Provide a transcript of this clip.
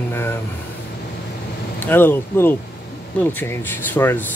A little change as far as